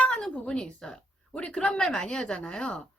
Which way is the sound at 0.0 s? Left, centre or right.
Centre.